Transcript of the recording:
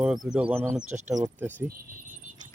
বড় ভিডিও বানানোর চেষ্টা করতেছি।